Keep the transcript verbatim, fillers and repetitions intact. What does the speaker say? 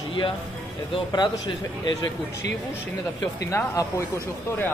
Εδώ Pratos Executivos είναι τα πιο φτηνά από είκοσι οκτώ ρεάλ.